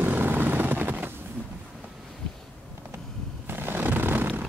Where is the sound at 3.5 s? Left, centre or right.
Right.